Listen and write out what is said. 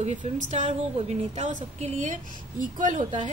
भी film star हो, कोई भी नेता हो, सबके लिए इक्वल होता है।